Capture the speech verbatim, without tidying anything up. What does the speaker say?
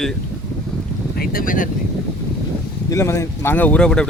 இல்லை மதன், மாங்காய் ஊறா போட்டு.